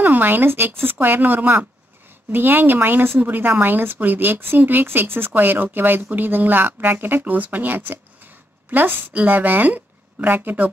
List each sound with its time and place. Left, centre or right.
0.0 s a woman's voice: right